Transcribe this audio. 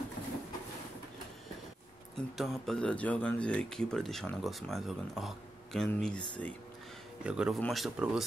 Então, rapaziada, já organizei aqui para deixar o negócio mais organizei. E agora eu vou mostrar pra vocês.